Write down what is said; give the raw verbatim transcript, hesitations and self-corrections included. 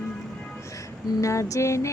না জেনে।